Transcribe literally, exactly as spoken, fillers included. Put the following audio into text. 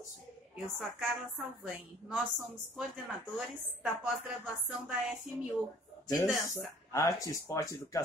Eu sou a Carla Salvagni. Nós somos coordenadores da pós-graduação da F M U de Dança, dança. Arte, Esporte e Educação.